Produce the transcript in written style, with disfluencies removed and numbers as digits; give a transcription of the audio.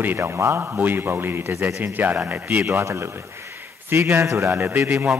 တွေတောင်မှ မိုးရေပေါက်လေးတွေ တစ်စက်ချင်းကျတာနဲ့ ပြေသွားသလိုပဲ စည်းကမ်းဆိုတာလေ သေးသေးမွှား